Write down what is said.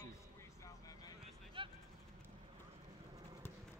Squeezed out there, mate.